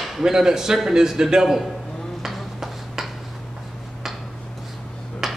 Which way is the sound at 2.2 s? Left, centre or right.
Centre.